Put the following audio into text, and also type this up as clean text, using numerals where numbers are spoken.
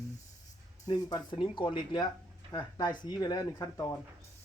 หนึ่งปัดสนิมก่อเหล็กแล้วอ่ะได้สีไปแล้วหนึ่งขั้นตอน